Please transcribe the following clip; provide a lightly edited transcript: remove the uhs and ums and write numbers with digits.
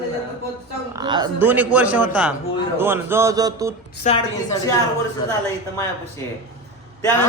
2 एक वर्ष होता, दोन, जवळजवळ तू 3.5-4 वर्ष झाला इथं मायापाशी आहे. त्यावेळेस.